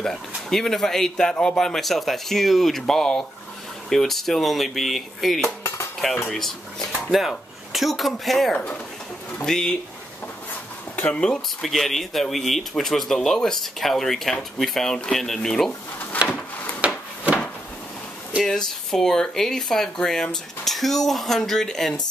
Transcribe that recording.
That. Even if I ate that all by myself, that huge ball, it would still only be 80 calories. Now, to compare the Kamut spaghetti that we eat, which was the lowest calorie count we found in a noodle, is for 85 grams, 200.